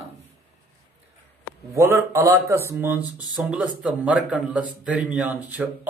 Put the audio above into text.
وۄلُر علاقس منٛز سُمبلس تہٕ مرکنڈلس درمیان چھِ۔